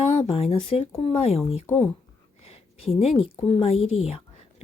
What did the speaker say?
마이너스 1,0이고 b는 2,1이에요.